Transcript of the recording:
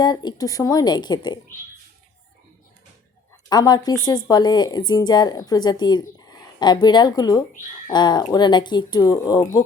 একটু সময় নেয় খেতে। আমার প্রিন্সেস বলে জিঞ্জার প্রজাতির বিড়ালগুলো ওরা নাকি একটু।